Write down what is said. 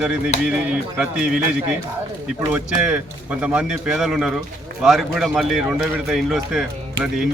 జరిగింది. ప్రతి విలేజ్కి ఇప్పుడు వచ్చే కొంతమంది పేదలు ఉన్నారు, వారికి కూడా మళ్ళీ రెండో విడత ఇండ్లు వస్తే ప్రతి ఇండ్లు.